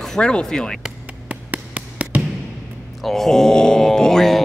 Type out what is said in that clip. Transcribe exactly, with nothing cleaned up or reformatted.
Incredible feeling. Oh, boy.